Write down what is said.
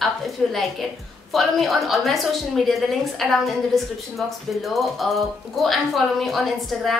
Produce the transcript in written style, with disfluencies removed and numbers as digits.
Up if you like it. Follow me on all my social media. The links are down in the description box below. Go and follow me on Instagram.